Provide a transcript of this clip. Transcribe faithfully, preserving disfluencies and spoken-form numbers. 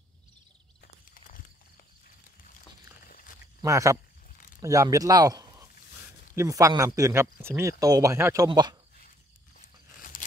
มาครับ ยามเบ็ดเล่า ริมฟังน้ำตื่นครับสิมีโตบ่ให้ชมบ่